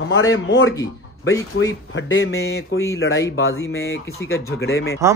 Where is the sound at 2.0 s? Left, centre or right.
Left.